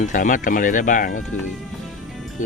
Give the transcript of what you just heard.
สามารถทำอะไรได้บ้างก็คือ